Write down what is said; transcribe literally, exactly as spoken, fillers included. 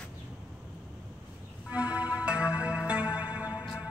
(no speech)